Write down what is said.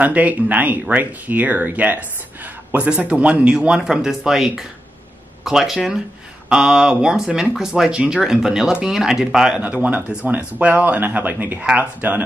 Sunday night right here. Yes. Was this like the one new one from this like collection? Warm cinnamon, crystallized ginger, and vanilla bean. I did buy another one of this one as well, and I have like maybe half done.